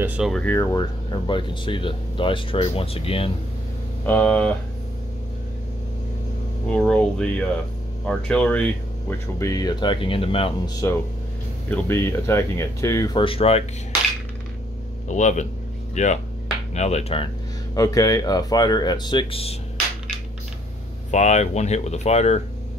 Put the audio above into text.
This over here where everybody can see the dice tray once again. We'll roll the artillery, which will be attacking into mountains, so it'll be attacking at 2, first strike, 11. Yeah, now they turn. Okay, fighter at 6, 5, one hit with a fighter.